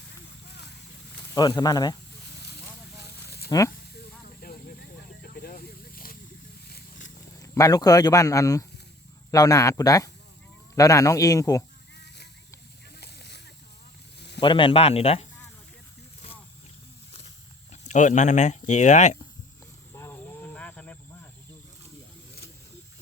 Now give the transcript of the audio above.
เอิ้นขึ้นมาได้ไหม หือ บ้านลูกเขยอยู่บ้านอัน เหล่านาดผู้ใด เหล่านาดน้องอิงผู้ บ่ได้แม่นบ้านนี่ได้ เอิ้นมาได้ไหมอีเอ้ย มาทำไมผมมา